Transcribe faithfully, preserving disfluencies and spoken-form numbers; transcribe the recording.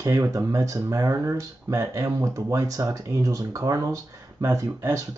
K with the Mets and Mariners, Matt M with the White Sox, Angels, and Cardinals, Matthew S with